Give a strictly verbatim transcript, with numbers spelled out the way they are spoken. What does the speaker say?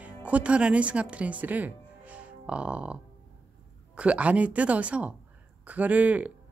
코터라는 승압 트랜스를 어, 그 안을 뜯어서 그거를.